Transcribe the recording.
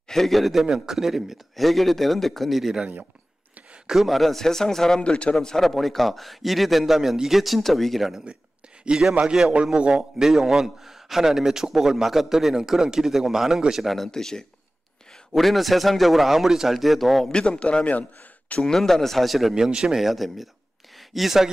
해결이 되면 큰일입니다. 해결이 되는데 큰일이라니요. 그 말은 세상 사람들처럼 살아보니까 일이 된다면 이게 진짜 위기라는 거예요. 이게 마귀의 올무고 내 영혼 하나님의 축복을 막아뜨리는 그런 길이 되고 마는 것이라는 뜻이에요. 우리는 세상적으로 아무리 잘 돼도 믿음 떠나면 죽는다는 사실을 명심해야 됩니다. 이삭이